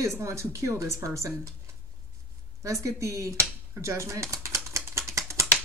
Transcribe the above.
Is going to kill this person. Let's get the judgment.